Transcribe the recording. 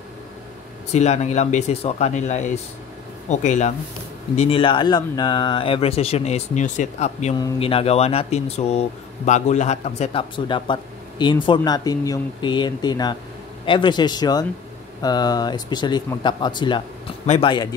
sila ng ilang beses, so kanila is okay lang. Hindi nila alam na every session is new setup yung ginagawa natin. So bago lahat ang setup. So dapat i-inform natin yung kliyente na every session, especially if mag-tap out sila, may bayad.